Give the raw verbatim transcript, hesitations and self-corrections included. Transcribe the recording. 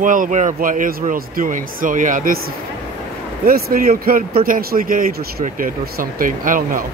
Well aware of what Israel's doing, so yeah, this this video could potentially get age restricted or something. I don't know.